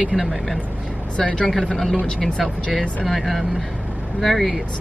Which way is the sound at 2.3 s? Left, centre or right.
Left.